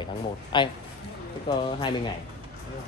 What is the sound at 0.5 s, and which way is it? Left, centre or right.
Speech, centre.